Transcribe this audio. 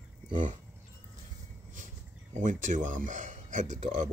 Oh. I went to, had the